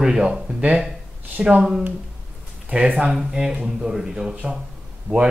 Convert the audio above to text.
근데 실험 대상의 온도를 이죠, 그렇죠? 뭐 할